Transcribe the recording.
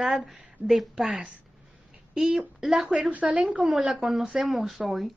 De paz. Y la Jerusalén como la conocemos hoy,